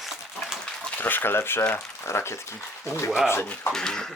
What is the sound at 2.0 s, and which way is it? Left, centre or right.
Speech, left.